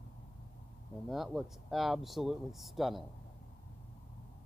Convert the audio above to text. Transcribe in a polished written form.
And that looks absolutely stunning.